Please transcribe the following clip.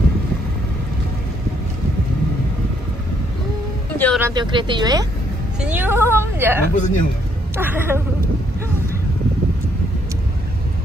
Je orang tengok kereta you eh. Senyum je. Kenapa senyum?